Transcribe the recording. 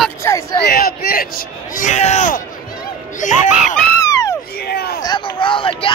Jason! Yeah, bitch! Yeah! Yeah! Yeah! Amarola,